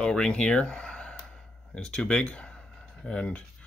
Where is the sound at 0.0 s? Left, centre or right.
Centre.